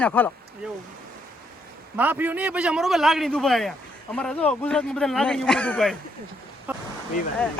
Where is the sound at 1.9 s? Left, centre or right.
Centre.